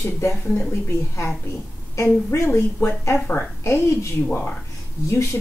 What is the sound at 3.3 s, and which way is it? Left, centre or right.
Speech, left.